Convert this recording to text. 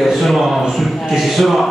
Che si sono.